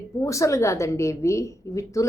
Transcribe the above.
పూసలు కాదండి ఇవి.